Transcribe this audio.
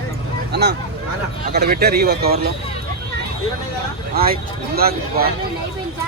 అన్న అక్కడ పెట్టారు ఈ కవర్లో. ఇందాక.